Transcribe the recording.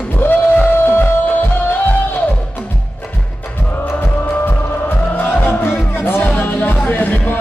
No, più incazzati, No, no, no, fermi.